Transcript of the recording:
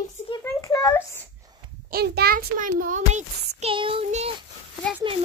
Thanksgiving clothes. And that's my mermaid scale. That's my